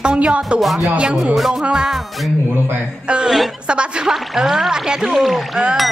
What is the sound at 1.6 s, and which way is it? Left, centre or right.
Music, centre.